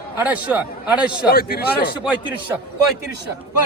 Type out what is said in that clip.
250, 250, 250, 3500, 3500।